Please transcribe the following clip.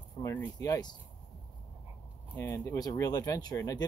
from underneath the ice. And it was a real adventure, and I did